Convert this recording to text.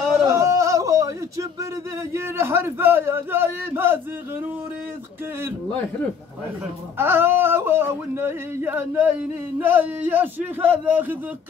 Awa yetcebber di lḥerfa ya da Imaziɣen ur iteqqil. الله يخلف. Awa wenna ya nayni nay ya ccix ad ax-teqqil.